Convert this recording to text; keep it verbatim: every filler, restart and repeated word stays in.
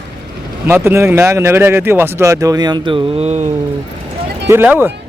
ಮತ್ತು ನಿನಗೆ ಮ್ಯಾಗ ನೆಗಡಿ ಆಗೈತಿ, ವಾಸ ತೊಳತಿ ಹೋಗಿ ನೀ ಅಂತೂ. ಇರ್ಲಿ ಅವು.